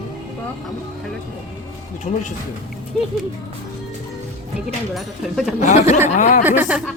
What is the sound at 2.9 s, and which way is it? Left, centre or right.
Speech, centre.